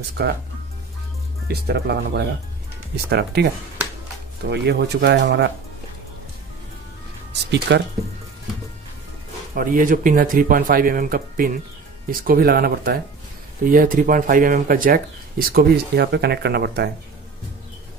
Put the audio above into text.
उसका इस तरफ लगाना पड़ेगा, इस तरफ, ठीक है। तो ये हो चुका है हमारा स्पीकर। और ये जो पिन है 3.5 mm का पिन, इसको भी लगाना पड़ता है। तो ये है 3.5 mm का जैक, इसको भी यहाँ पे कनेक्ट करना पड़ता है।